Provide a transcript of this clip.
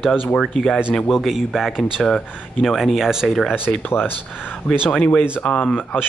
Does work, you guys, and it will get you back into, you know, any S8 or S8 Plus. Okay, so anyways, I'll